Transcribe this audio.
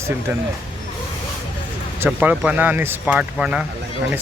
असतील त्यांना. चपळपणा आणि स्मार्टपणा आणि.